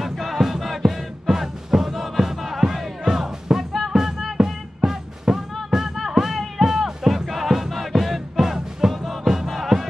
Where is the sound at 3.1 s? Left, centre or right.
Centre.